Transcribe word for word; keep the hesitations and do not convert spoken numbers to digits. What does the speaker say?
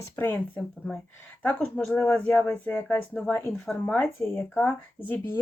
Принципами. Також, можливо, з'явиться якась нова інформація, яка зіб'є.